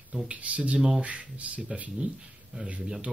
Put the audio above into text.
Donc c'est dimanche, c'est pas fini. Je vais bientôt